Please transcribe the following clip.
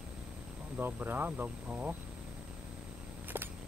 O, dobra, o.